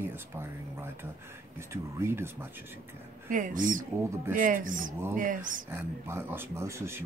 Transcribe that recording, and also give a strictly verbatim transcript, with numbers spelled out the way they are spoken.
Aspiring writer is to read as much as you can. Yes. Read all the best Yes. in the world, Yes. and by osmosis you